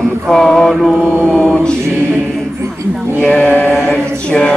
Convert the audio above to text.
Ludzi, niech Cię.